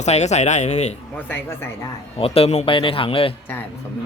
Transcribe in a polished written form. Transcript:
ใส่ก็ใส่ได้ไหมพี่ มอไซค์ก็ใส่ได้ อ๋อเติมลงไปในถังเลย ใช่ผสม